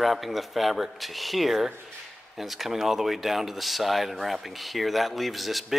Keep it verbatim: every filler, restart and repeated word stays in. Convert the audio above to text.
Wrapping the fabric to here, and it's coming all the way down to the side and wrapping here. That leaves this big